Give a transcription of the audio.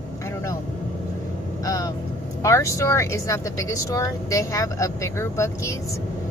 I don't know. Our store is not the biggest store. They have a bigger Buc-ee's.